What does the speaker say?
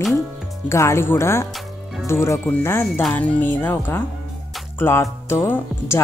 గాలి కూడా దూరకుండా దాని మీద ఒక క్లాత్తో.